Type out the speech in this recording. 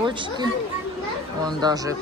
Вон даже.